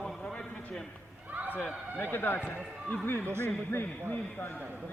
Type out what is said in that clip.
Гравець м'ячем. Все, не кидайся. І з ним, з ним, з ним, з ним, Санька.